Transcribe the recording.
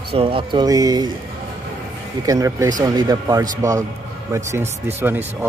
So actually, you can replace only the purge valve, but since this one is